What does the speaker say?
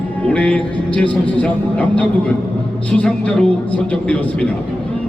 올해 국제선수상 남자 부문 수상자로 선정되었습니다.